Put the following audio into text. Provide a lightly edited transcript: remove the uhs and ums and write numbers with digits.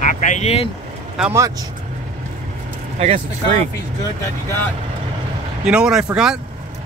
Hop right in. How much? I guess it's free. The coffee's good that you got. You know what I forgot?